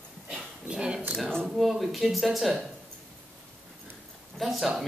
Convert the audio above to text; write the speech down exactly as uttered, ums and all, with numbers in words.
Kids. No, well, the kids, that's a, that's a, I